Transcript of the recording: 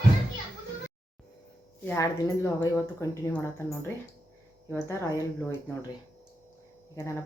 2 ದಿನದ ವ್ಲಾಗ ಇವತ್ತು ಕಂಟಿನ್ಯೂ ಮಾಡತ್ತಾನ ನೋಡ್ರಿ. ಇವತ್ತು ರಾಯಲ್ ಬ್ಲೂ ಐತೆ ನೋಡ್ರಿ. ಈಗ ನಾನು.